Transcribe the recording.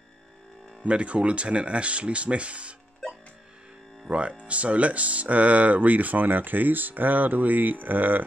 Medical Lieutenant Ashley Smith. Right, so let's redefine our keys. How do we...